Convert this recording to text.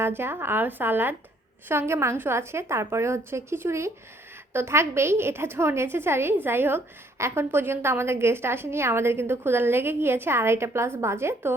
ভাজা আর সালাদ, সঙ্গে মাংস আছে, তারপরে হচ্ছে খিচুড়ি তো থাকবেই, এটা তো নেসেসারি। যাই হোক, এখন পর্যন্ত আমাদের গেস্ট আসেনি, আমাদের কিন্তু ক্ষুধা লেগে গিয়েছে, 2:30 প্লাস বাজে। তো।